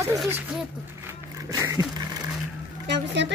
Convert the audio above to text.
Quantos inscritos? 900.